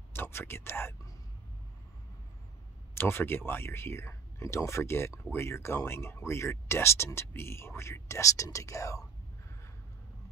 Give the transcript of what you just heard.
Don't forget that. Don't forget why you're here. And don't forget where you're going, where you're destined to be, where you're destined to go.